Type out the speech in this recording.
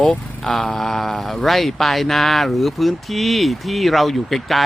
ไร่ปลายนาหรือพื้นที่ที่เราอยู่ไกล